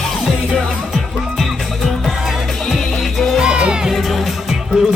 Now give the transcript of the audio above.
내가 아니고.